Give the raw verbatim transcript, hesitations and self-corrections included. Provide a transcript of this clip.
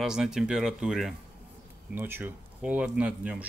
Разной температуре. Ночью холодно, днем.